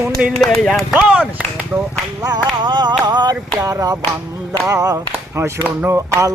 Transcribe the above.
শুনিলে এখন শোনো আল্লাহর প্যারা বান্দা, শোনো।